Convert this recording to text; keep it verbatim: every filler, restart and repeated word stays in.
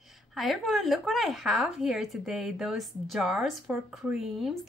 Hi everyone, look what I have here today. Those jars for creams.